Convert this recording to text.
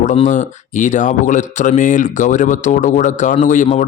അവിടുന്ന് ഈ രാവുകൾ എത്രമേൽ ഗൗരവത്തോടുകൂടെ കാണുകയും.